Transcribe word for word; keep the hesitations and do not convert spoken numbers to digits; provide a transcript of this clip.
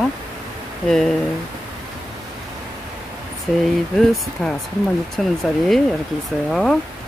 예, 제이드 스타 삼만 육천 원짜리 이렇게 있어요.